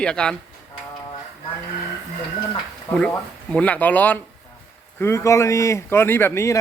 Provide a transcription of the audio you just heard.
อาการ มันหมุนแล้วมันหนักตอนร้อน หมุนหนักตอนร้อน คือกรณีแบบนี้นะ